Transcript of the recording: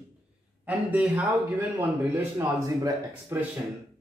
And they have given one relational algebra expression.